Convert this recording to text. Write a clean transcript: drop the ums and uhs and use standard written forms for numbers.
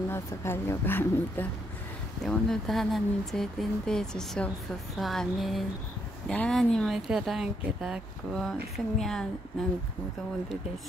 건너서 가려고 합니다. 네, 오늘도 하나님 저희들 인도해 주시옵소서. 아멘. 네, 하나님의 사랑 깨닫고 승리하는 모든 분들 되시기.